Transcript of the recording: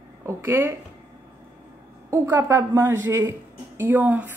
Ok? Ou kapab manje yon.